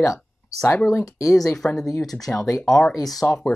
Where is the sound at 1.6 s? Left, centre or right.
Centre.